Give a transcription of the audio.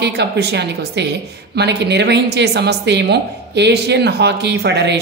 Cup విషయానికి వస్తే మనకి నిర్వహించే సంస్థ ఏమో Asian hockey federation.